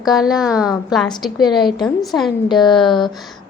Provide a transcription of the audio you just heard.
రకాల plastic ware items and.